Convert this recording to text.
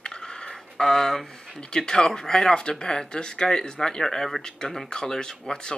You can tell right off the bat, this guy is not your average Gundam colors whatsoever.